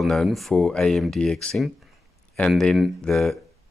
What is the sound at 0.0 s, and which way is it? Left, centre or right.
Speech, centre.